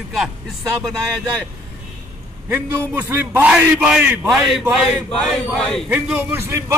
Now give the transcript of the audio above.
का हिस्सा बनाया जाए। हिंदू मुस्लिम भाई भाई भाई भाई भाई भाई, हिंदू मुस्लिम।